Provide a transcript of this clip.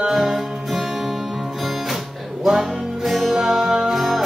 ง แต่วันเวลา